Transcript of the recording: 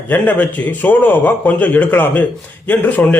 என்னை வச்சு சோலோவா கொஞ்சம் எடுக்கலாமே என்று சொன்னேன்.